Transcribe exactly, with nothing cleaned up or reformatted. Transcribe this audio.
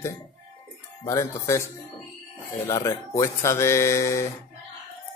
¿Vale? Entonces, eh, la respuesta de,